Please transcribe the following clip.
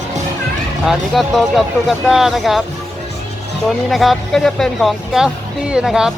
อันนี้ก็โตกับซูกาต้านะครับ ตัวนี้นะครับก็จะเป็นของแกสบี้นะครับ